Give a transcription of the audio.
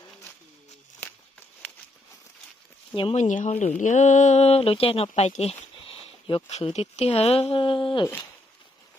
Nhớ mà nhớ họ lửa lia lối chơi nó bay chị. Yo khử thì tiêu.